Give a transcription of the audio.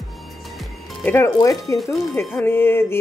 এটার ওয়েট কিন্তু এখানে।